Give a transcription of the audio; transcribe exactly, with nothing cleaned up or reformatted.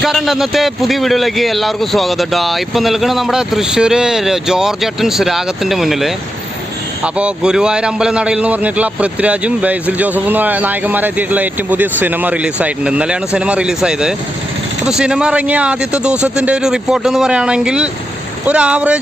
നമസ്കാരം, ഇന്നത്തെ പുതിയ വീഡിയോയിലേക്ക് എല്ലാവർക്കും സ്വാഗതം കേട്ടോ. ഇപ്പം നിൽക്കുന്നത് നമ്മുടെ തൃശ്ശൂർ ജോർജ് ഏട്ടൻസ് രാഗത്തിന്റെ മുന്നിൽ. അപ്പോൾ ഗുരുവായൂർ അമ്പലം നടയിൽ എന്ന് പറഞ്ഞിട്ടുള്ള പൃഥ്വിരാജും ബേസിൽ ജോസഫും നായകന്മാരെത്തിയിട്ടുള്ള ഏറ്റവും പുതിയ സിനിമ റിലീസായിട്ടുണ്ട്. ഇന്നലെയാണ് സിനിമ റിലീസായത്. അപ്പോൾ സിനിമ ഇറങ്ങിയ ആദ്യത്തെ ദിവസത്തിന്റെ ഒരു റിപ്പോർട്ട് എന്ന് പറയുകയാണെങ്കിൽ ഒരു ആവറേജ്.